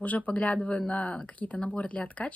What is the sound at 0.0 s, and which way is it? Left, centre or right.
Speech, left.